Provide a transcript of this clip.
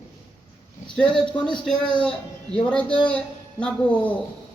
Stay తెచ్చుకొని stay ఎవరైతే నాకు.